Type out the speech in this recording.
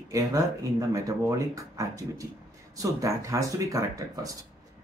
Error in the metabolic activity. So that has to be corrected first.